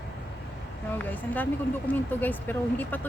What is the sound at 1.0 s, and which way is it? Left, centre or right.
Speech, centre.